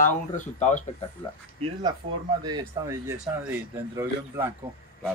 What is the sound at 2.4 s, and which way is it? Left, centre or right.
Speech, centre.